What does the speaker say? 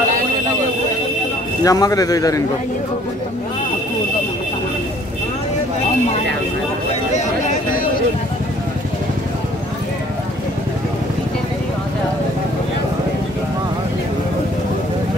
ये अम्मा को दे दो इधर इनको।